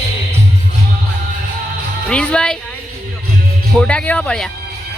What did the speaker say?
પ્રિન્સભાઈ, ફોટા કેવા પડ્યા?